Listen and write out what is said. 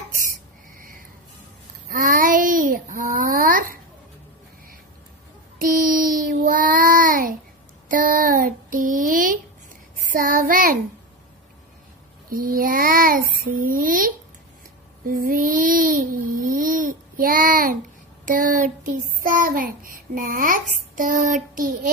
H I R T Y 37. S E V E N 37. Next 38.